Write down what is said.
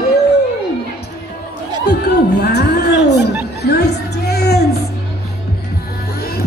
Go, wow! Nice dance!